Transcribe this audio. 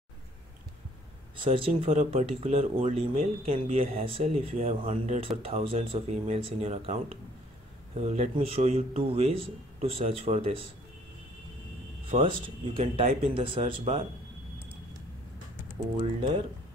Searching for a particular old email can be a hassle if you have hundreds or thousands of emails in your account. Let me show you two ways to search for this. First, you can type in the search bar older.